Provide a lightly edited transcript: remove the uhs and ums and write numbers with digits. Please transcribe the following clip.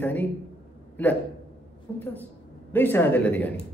تعنيه؟ لا. ممتاز، ليس هذا الذي يعنيه.